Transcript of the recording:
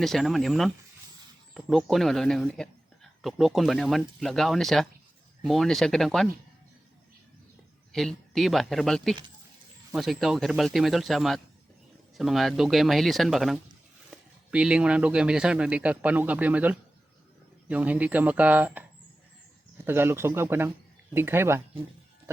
Ni siya naman imnon. Tukdokon ni wala ni tukdokon ba ni man lagaon ni siya. Mo ni siya kadang kuan. Healthy ba, herbal tea. Mo sig tawag herbal tea, mga idol, sa mga dugay mahilisan ba, kanang feeling mo ng dugay mahilisan, di ka panugab di, mga idol. Yung hindi ka maka sa Tagalog sugab, kanang dighay ba.